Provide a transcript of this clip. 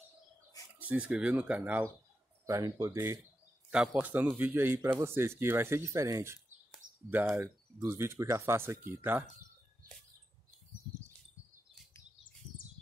Se inscrever no canal para mim poder tá postando vídeo aí para vocês, que vai ser diferente dos vídeos que eu já faço aqui, tá?